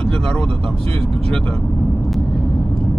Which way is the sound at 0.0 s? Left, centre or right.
Centre.